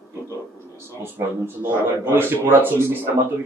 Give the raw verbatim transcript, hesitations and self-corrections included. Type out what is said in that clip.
Tohto roku už nie som. Ospravedlňujem sa, no len boli ste poradcom ministra Matoviča?